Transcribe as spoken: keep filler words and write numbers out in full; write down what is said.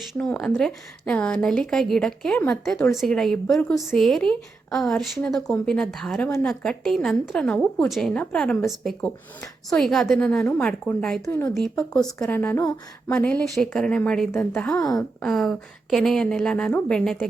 ವಿಷ್ಣು ಅಂದರೆ ನೆಲ್ಲಿಕಾಯಿ ಗಿಡಕ್ಕೆ ಮತ್ತು ತುಳಸಿ ಗಿಡ ಇಬ್ಬರಿಗೂ ಸೇರಿ ಅರಿಶಿಣದ ಕೊಂಬಿನ ದಾರವನ್ನು ಕಟ್ಟಿ ನಂತರ ನಾವು ಪೂಜೆಯನ್ನು ಪ್ರಾರಂಭಿಸಬೇಕು. ಸೊ ಈಗ ಅದನ್ನು ನಾನು ಮಾಡಿಕೊಂಡಾಯಿತು. ಇನ್ನು ದೀಪಕ್ಕೋಸ್ಕರ ನಾನು ಮನೆಯಲ್ಲೇ ಶೇಖರಣೆ ಮಾಡಿದ್ದಂತಹ ಕೆನೆಯನ್ನೆಲ್ಲ ನಾನು ಬೆಣ್ಣೆ ತೆಗೆದು.